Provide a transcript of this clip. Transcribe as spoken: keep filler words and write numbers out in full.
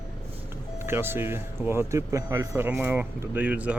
Тут красиві логотипи Альфа Ромео додають.